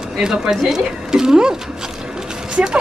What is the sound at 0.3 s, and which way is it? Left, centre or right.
Speech, centre.